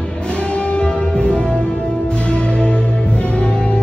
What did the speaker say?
(no speech)